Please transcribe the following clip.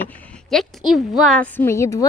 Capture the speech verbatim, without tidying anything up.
Як і вас, мої двоє.